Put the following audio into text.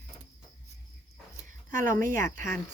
ถ้าเราไม่อยากทาน